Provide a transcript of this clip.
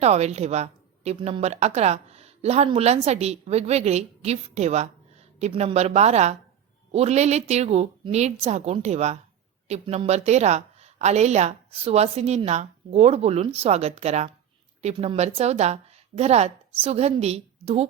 Towel ठेवा. Tip number 11, लहान मुलांसाठी वेगवेगळे गिफ्ट ठेवा. टिप नंबर 12, उरलेले तिळगुळ नीट झाकून ठेवा. टिप नंबर 13, आलेल्या सुवासिनींना गोड बोलून स्वागत करा. टिप नंबर 14, घरात सुगंधी धूप.